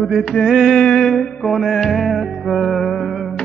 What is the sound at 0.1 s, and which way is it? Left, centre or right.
Music, centre.